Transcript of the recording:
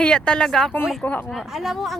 Hiya talaga ako magkuha-kuha. Alam mo, ang